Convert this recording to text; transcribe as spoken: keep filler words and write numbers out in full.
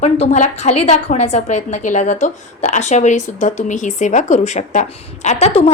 पण तुम्हाला खाली दाखवण्याचा प्रयत्न केला जातो, तर अशा वेळी सुद्धा तुम्ही ही सेवा करू शकता. आता तुम्हाला.